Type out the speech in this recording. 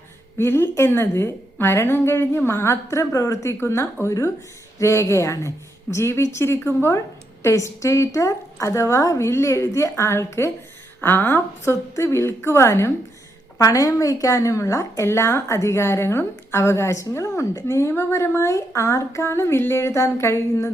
Will എന്നത് മരണം കഴിഞ്ഞ് മാത്രം പ്രവർത്തിക്കുന്ന ഒരു രേഖയാണ്. ജീവിച്ചിരിക്കുമ്പോൾ ടെസ്റ്റേറ്റർ അഥവാ വില്ലെഴുതിയ ആൾക്ക് ആ സ്വത്ത് വിൽക്കുവാനും പണയം വയ്ക്കാനുമുള്ള എല്ലാ അധികാരങ്ങളും അവകാശങ്ങളുമുണ്ട്. നിയമപരമായി ആർക്കാണ് വില്ലെഴുതാൻ കഴിയുന്നത്?